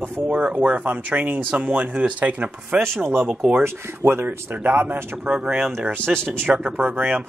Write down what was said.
Before, or if I'm training someone who has taken a professional level course, whether it's their Divemaster program, their assistant instructor program,